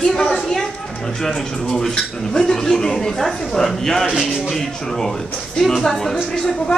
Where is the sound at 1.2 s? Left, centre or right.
Centre.